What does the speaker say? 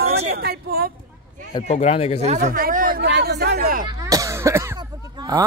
¿Dónde está el pop? El pop grande que se hizo. El pop grande, ¿dónde está? Ah.